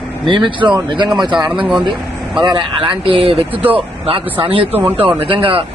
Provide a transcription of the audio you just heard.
నియమించడం నిజంగా మాకు చాలా ఆనందంగా ఉంది. మరి అలాంటి వ్యక్తితో నాకు సాన్నిహిత్యం ఉండటం నిజంగా.